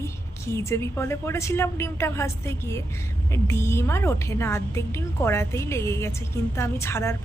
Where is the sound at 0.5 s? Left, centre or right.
Centre.